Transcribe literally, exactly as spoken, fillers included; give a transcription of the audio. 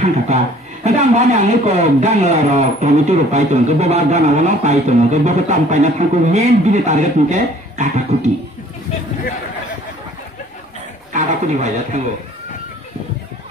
Thangkha Kadang banyak ang ko gangla ro tomato ro pai tong ke boba gana wono pai tong ke bo tam pai na thangko main bini target ke kata kuti kata kuti bai ja thango.